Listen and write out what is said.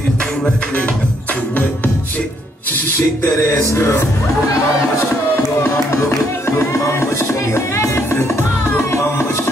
Like it ain't nothing to it. Shake, shake, shake that ass, girl. Little mama, little mama, little mama, show me how you move it. Little mama.